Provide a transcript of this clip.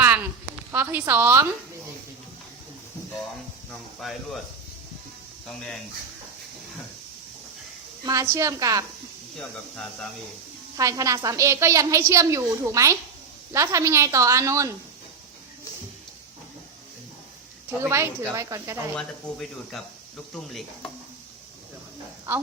ฟังข้อที่สอง สองนำปลายลวดทองแดง มาเชื่อมกับ เชื่อมกับฐาน 3A ฐานขนาด 3A ก็ยังให้เชื่อมอยู่ถูกไหม แล้วทำยังไงต่ออานนท์ถือไว้ก่อนก็ได้ เอาหัวตะปูไปดูดกับลูกตุ้มเหล็ก เอา